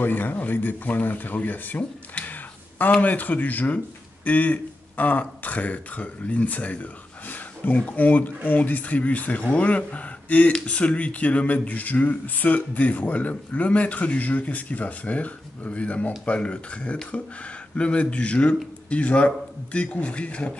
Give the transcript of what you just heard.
Avec des points d'interrogation, un maître du jeu et un traître, l'insider. Donc on distribue ces rôles et celui qui est le maître du jeu se dévoile. Le maître du jeu, qu'est-ce qu'il va faire? Évidemment pas le traître. Le maître du jeu, il va découvrir la